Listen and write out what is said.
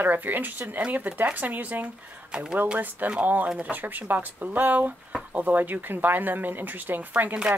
If you're interested in any of the decks I'm using, I will list them all in the description box below, although I do combine them in interesting Frankendeck